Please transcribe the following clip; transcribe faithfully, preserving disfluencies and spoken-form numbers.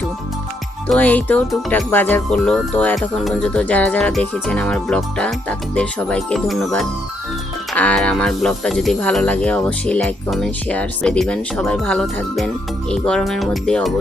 তো এই তো টুকটাক বাজার করলো। তো এতক্ষণ পর্যন্ত যারা যারা দেখেছেন আমার ব্লগটা, তাদের সবাইকে ধন্যবাদ। আর আমার ব্লগটা যদি ভালো লাগে অবশ্যই like, comment, share করে দিবেন। সবাই ভালো থাকবেন এই গরমের মধ্যে। অবশ্যই।